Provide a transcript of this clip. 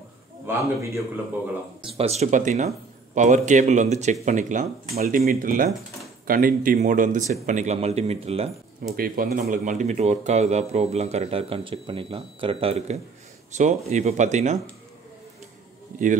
வாங்க வீடியோக்குள்ளே போகலாம். ஃபஸ்ட்டு பார்த்தீங்கன்னா பவர் கேபிள் வந்து செக் பண்ணிக்கலாம். மல்டிமீட்டரில் கண்டினியூட்டி மோடு வந்து செட் பண்ணிக்கலாம் மல்டிமீட்டரில். ஓகே, இப்போ வந்து நம்மளுக்கு மல்டிமீட்டர் ஒர்க் ஆகுதா, ப்ரோப்லாம் கரெக்டாக இருக்கான்னு செக் பண்ணிக்கலாம். கரெக்டாக இருக்குது. ஸோ இப்போ பார்த்தீங்கன்னா இதில்